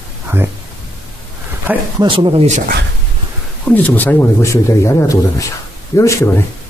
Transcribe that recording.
はい。はい。まあそんな感じでした。本日も最後までご視聴いただきありがとうございました。よろしければね、